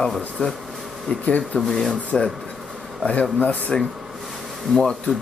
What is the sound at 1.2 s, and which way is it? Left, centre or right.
Speech, left.